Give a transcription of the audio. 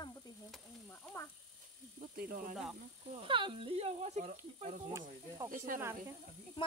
Bwtwi rok la. Hamliya wa se.